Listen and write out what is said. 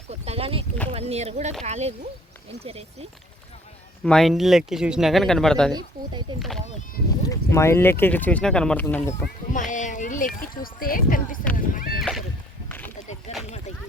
కొత్తగానే ఇంకా 1 ఇయర్ కూడా కాలేదు వెంచర్ వేసి. మా ఇంట్లో ఎక్కి చూసినా కానీ కనబడుతుంది. పూత అయితే ఎంత బాగా వచ్చింది. మా ఇల్లు ఎక్కి చూసినా కనబడుతుంది అని చెప్పు. మా ఇల్లు ఎక్కి చూస్తే కనిపిస్తుంది అనమాట వెంచరు, అంత దగ్గర అనమాట.